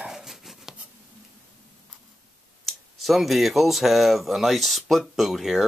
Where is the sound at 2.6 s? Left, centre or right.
Centre.